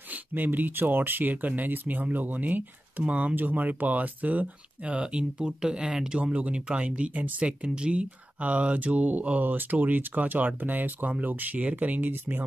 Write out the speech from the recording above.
Memory chart share करना है, जिसमें हम लोगों ने तमाम जो हमारे पास इनपुट एंड जो हम लोगों ने primary and secondary जो स्टोरेज का चार्ट बनाया है उसको हम लोग शेयर करेंगे, जिसमें हम।